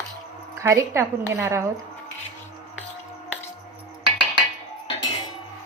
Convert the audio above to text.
खारीक टाकून घेणार आहोत.